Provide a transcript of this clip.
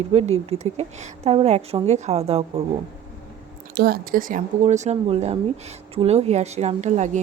ফিরবে ডিউটি থেকে, তারপরে একসঙ্গে খাওয়া দাওয়া করবো। তো আজকে শ্যাম্পু করেছিলাম বলে আমি চুলেও হেয়ার সিরামটা লাগিয়ে।